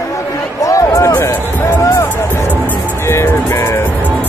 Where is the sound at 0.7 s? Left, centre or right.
Left.